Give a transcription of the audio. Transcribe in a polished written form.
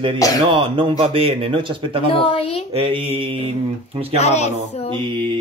No, non va bene, noi ci aspettavamo Noi? Come si chiamavano? Adesso.